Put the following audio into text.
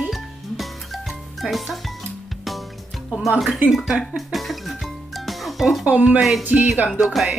맛있어? 엄마가 끓인 거야. 엄마의 지휘 감독하에.